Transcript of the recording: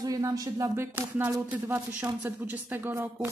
Nam się dla byków na luty 2020 roku.